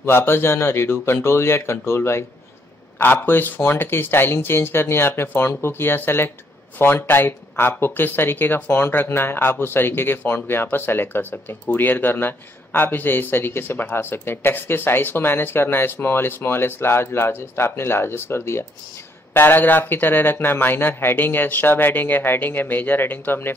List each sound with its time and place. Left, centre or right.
0.0 s a man's voice: left